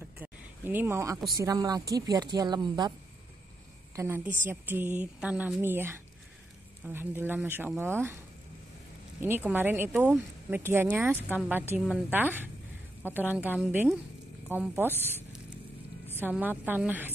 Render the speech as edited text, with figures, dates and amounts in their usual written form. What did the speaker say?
Ini mau aku siram lagi biar dia lembab dan nanti siap ditanami ya. Alhamdulillah, Masya Allah. Ini kemarin itu medianya sekam padi mentah, kotoran kambing, kompos, sama tanah.